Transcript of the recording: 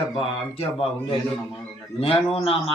అంతే బాగుండేది. నేను నా.